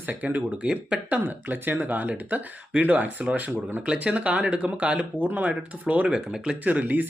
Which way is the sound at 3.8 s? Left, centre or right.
Right.